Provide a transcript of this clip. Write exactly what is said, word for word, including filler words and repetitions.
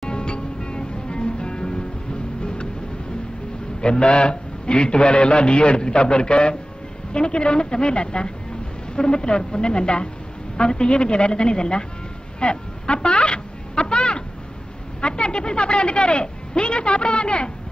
என்ன வீட்டு வேலையெல்லாம் நீயே எடுத்துக்கிட்டாப்ல இருக்க? எனக்கு இதுல ஒண்ணும் சமயம் இல்ல அத்தா. குடும்பத்துல ஒரு பொண்ணு வந்தா அவ செய்ய வேண்டிய வேலை தானே இதெல்லாம். அப்பா, அப்பா, அத்தா டிஃபன் சாப்பிட வந்துட்டாரு, நீங்க சாப்பிட வாங்க.